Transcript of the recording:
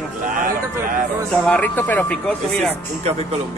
Claro, claro. Chavarrito pero picoso, mira. Es un café colombiano.